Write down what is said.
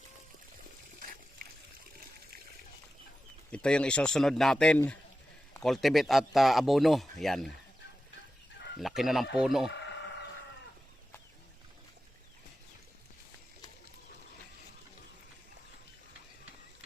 Ito yung isusunod natin. Cultivate at abono. Yan. Laki na ng puno.